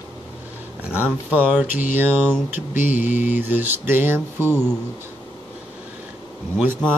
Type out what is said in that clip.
And I'm far too young to be this damn fool. And with my